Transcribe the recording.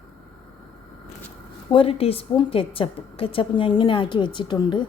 1 teaspoon ketchup ഞാൻ ഇങ്ങനെ ആക്കി വെച്ചിട്ടുണ്ട്.